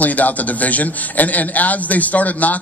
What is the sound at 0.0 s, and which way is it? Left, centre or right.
A man's voice, left.